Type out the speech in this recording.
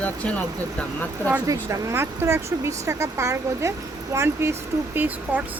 যাচ্ছেন অর্ধেক দাম, মাত্র অর্ধেক দাম, মাত্র 120 টাকা পার গজে। One piece, two piece, cot.